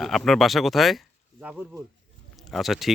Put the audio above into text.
আপনার বাসা কোথায়? জাফরপুর। আচ্ছা, ঠিক।